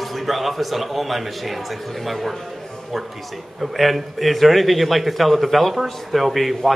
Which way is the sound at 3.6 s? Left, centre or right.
Centre.